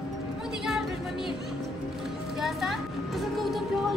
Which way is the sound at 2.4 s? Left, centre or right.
Centre.